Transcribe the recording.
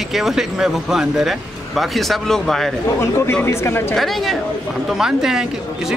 केवल एक महबूबा अंदर है, बाकी सब लोग बाहर हैं। तो उनको भी रिलीज करना चाहिए। करेंगे, हम तो मानते हैं कि किसी।